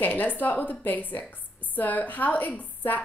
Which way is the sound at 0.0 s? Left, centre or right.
Left.